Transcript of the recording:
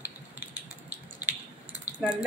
നല്ല.